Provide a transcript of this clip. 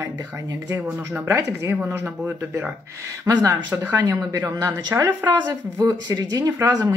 Дыхание, где его нужно брать, где его нужно будет убирать. Мы знаем, что дыхание мы берем на начале фразы, в середине фразы мы